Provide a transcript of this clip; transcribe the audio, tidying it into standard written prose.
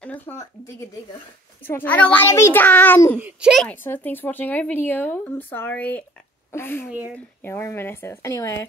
And it's not digga digga. I don't want to be done! Alright, so thanks for watching our video. I'm sorry. I'm weird. Yeah, we're menaces. Anyway.